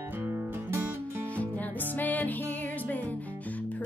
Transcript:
Now this man here's been